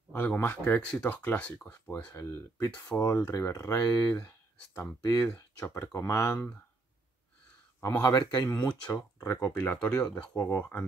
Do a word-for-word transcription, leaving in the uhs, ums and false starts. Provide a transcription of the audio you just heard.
Algo más que éxitos clásicos, pues el Pitfall, River Raid, Stampede, Chopper Command. Vamos a ver que hay mucho recopilatorio de juegos.